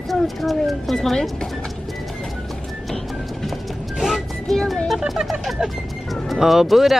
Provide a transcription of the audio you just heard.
Someone's coming. Someone's coming? Don't steal it. Oh, Buddha.